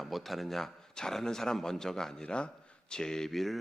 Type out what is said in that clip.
못하느냐, 잘하는 사람 먼저가 아니라 제비를